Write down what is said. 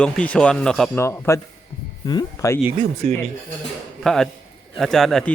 หลวงพี่ชอนเนาะครับเนาะพระ ไผอีกลืมชื่อนี่ พระอาจารย์อธิ